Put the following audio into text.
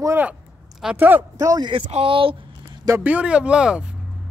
Went up. I told you, it's all the beauty of love.